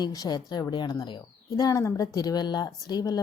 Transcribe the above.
ഈ ക്ഷേത്രം എവിടെയാണെന്നറിയോ? ഇതാണ് നമ്മുടെ തിരുവല്ല ശ്രീവല്ല.